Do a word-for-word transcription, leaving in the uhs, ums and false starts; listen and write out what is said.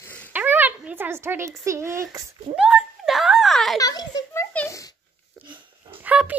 Everyone, Misa's turning six. No, I'm not. Happy sixth birthday. Happy.